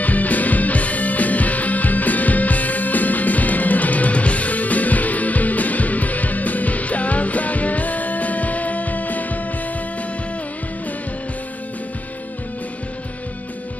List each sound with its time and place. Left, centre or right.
0.0 s music: left